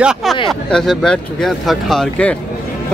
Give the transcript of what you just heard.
ऐसे बैठ चुके हैं थक हार के।